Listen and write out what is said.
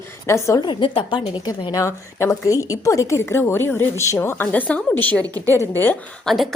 நான் சொல்றேன்னு தப்பா நினைக்க வேணாம். நமக்கு இப்போதைக்கு இருக்கிற ஒரே ஒரு விஷயம் அந்த சாமுண்டீஸ்வரி கிட்ட இருந்து அந்த